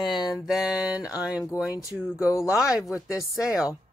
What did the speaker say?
And then I am going to go live with this sale.